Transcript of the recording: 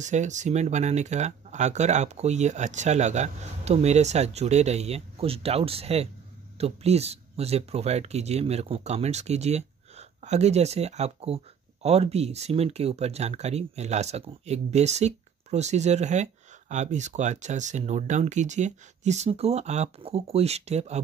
से सीमेंट बनाने का। अगर आपको ये अच्छा लगा तो मेरे साथ जुड़े रहिए। कुछ डाउट्स है तो प्लीज़ मुझे प्रोवाइड कीजिए, मेरे को कमेंट्स कीजिए, आगे जैसे आपको और भी सीमेंट के ऊपर जानकारी मैं ला सकूं। एक बेसिक प्रोसीजर है, आप इसको अच्छा से नोट डाउन कीजिए, जिसको आपको कोई स्टेप।